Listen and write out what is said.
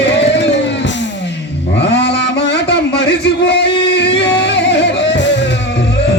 మాల మాట మరిచిపోయి.